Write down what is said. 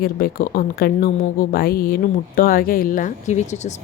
ಇರಬೇಕು. ಅವ್ನ ಕಣ್ಣು, ಮೂಗು, ಬಾಯಿ ಏನು ಮುಟ್ಟೋ ಹಾಗೆ ಇಲ್ಲ. ಕಿವಿ ಚುಚ್ಚಿಸ್.